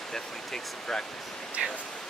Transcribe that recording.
Definitely takes some practice.